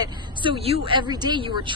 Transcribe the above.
So you, every day you were